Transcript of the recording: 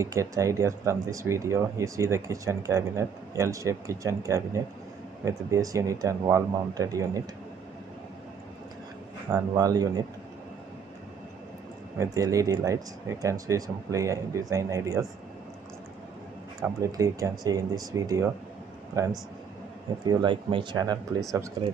Get ideas from this video. You see the kitchen cabinet, L-shaped kitchen cabinet with base unit and wall mounted unit and wall unit with LED lights. You can see some play design ideas completely. You can see in this video, friends. If you like my channel, please subscribe.